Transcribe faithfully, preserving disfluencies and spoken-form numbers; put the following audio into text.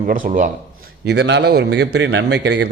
கூட சொல்லுவாங்க. இதனால் ஒரு மிகப்பெரிய நன்மை கிடைக்கிறது.